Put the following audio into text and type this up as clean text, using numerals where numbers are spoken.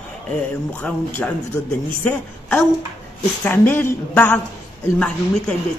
مقاومة العنف ضد النساء، أو استعمال بعض المعلومات.